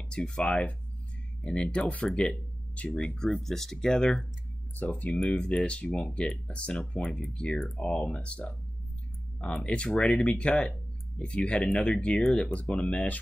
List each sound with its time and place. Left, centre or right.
0.1 s speech: centre
3.3 s speech: centre
4.7 s speech: left